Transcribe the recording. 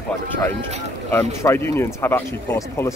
Climate change. Trade unions have actually passed policy.